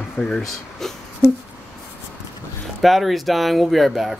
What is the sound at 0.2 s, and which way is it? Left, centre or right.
Speech, centre.